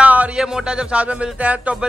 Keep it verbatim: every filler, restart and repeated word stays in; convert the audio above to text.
और ये मोटा जब साथ में मिलते हैं तो।